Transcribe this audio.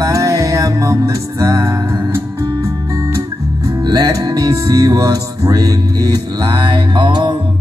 Among the stars. Let me see what spring is like on.